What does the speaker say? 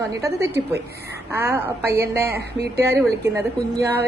പറഞ്ഞിട്ട് അത് തെറ്റിപ്പോയി. ആ പയ്യനെ വീട്ടുകാർ വിളിക്കുന്നത് കുഞ്ഞാവ.